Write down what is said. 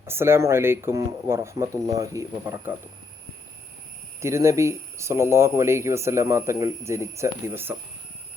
അസ്സലാമു അലൈക്കും വറഹ്മത്തുള്ളാഹി വബറകാതുഹു. തിരുനബി സല്ലല്ലാഹു അലൈഹി വസല്ലമ തങ്ങൾ ജനിച്ച ദിവസം.